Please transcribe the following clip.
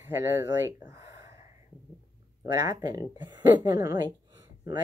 And I was like, what happened? And I'm like,